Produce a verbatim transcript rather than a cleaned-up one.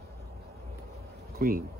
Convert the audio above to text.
Queen.